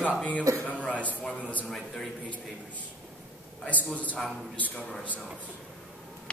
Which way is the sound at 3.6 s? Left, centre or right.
Left.